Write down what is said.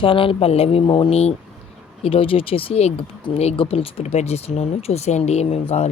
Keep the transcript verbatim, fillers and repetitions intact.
Channel పల్లవి మౌని. ఈరోజు వచ్చేసి egg egg పులుసు ప్రిపేర్ చేస్తున్నాను. చూసేయండి ఏమేమి కావాలి.